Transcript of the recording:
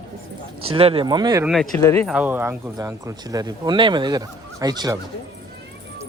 చిల్లరి mummy దగ్గర ఉన్నాయి చిల్లరి. Uncle uncle చిల్లరి ఉన్నాయి మీ దగ్గర. ఇచ్చిరా.